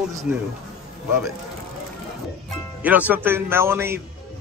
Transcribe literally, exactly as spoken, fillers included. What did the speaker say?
Old is new. Love it. You know something, Melanie?